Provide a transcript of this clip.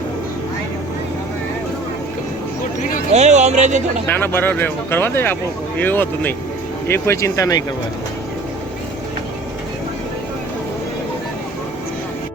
એ આમ રહેજો થોડા. ના ના, બરાબર કરવા દે આપો, એવું હતું નહીં, એ કોઈ ચિંતા નહીં કરવાની.